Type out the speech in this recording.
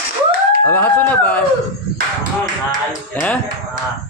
હવે હાચું ને ભાઈ? હે?